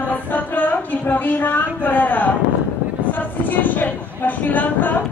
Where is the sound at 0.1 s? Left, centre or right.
Left.